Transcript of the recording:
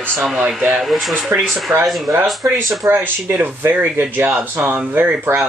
Something like that, which was pretty surprising, but I was pretty surprised she did a very good job, so I'm very proud.